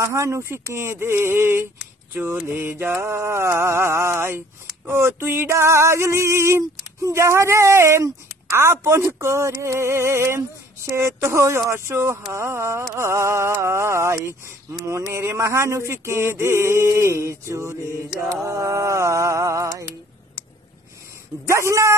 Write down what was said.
মানুষ কেঁদে চলে যায়। ও তুই ডাকলি যারে আপন করে, সে তো অসহায়। মনের মানুষ কেঁদে চলে যায়। যাস না।